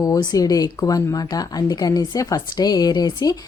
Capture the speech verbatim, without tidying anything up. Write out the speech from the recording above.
OCD ఎక్కువ అనమాట. అందుకనేసి ఫస్టే ఏరేసి.